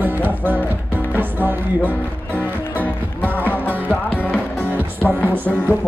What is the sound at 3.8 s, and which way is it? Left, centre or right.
Music, left.